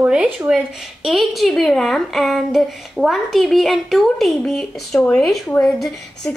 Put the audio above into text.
Storage with 8 GB RAM and 1 TB and 2 TB storage with